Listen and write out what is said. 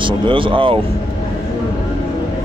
So that's off.